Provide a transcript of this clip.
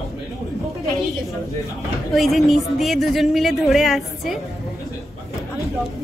ওই যে নিচ দিয়ে দুজন মিলে ধরে আসছে।